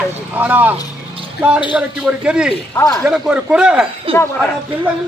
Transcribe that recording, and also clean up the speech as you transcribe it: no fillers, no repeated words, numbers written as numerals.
ஆனா நான் எனக்கு ஒரு கதி, எனக்கு ஒரு குறை, ஆனா பிள்ளை.